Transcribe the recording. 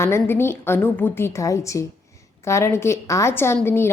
આનંદની અનુભૂતિ થાય છે, કારણ કે આ ચાંદની.